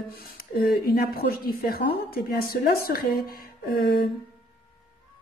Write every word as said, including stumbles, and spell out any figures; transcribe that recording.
euh, une approche différente, eh bien cela serait euh,